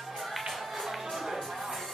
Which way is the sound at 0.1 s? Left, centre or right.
Centre.